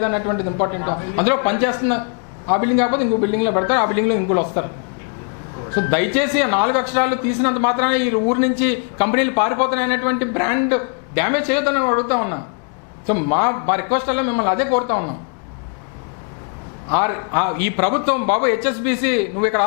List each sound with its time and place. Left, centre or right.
0.0 s speech: left
5.8 s speech: centre
16.9 s speech: left